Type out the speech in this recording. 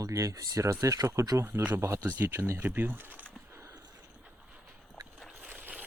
Всі рази, що ходжу, дуже багато з'їджених грибів.